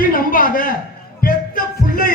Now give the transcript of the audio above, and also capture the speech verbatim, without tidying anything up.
நம்பாத பெத்த புள்ளை.